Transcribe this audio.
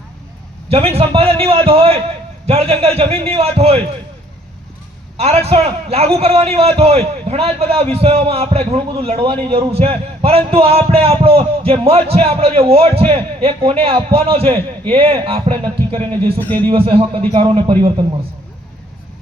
જમીન સંપાદનની વાત હોય, જળ જંગલ જમીનની વાત હોય, આરક્ષણ લાગુ કરવાની વાત હોય, ઘણા જ બધા વિષયોમાં આપણે ઘણું બધું લડવાની જરૂર છે. પરંતુ આપણે આપણો જે મત છે, આપણો જે વોટ છે, એ કોને આપવાનો છે એ આપણે નક્કી કરીને જઈશું. તે દિવસે હક અધિકારોને પરિવર્તન મળશે.